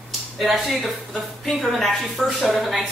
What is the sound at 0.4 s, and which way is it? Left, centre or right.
A woman's voice, centre.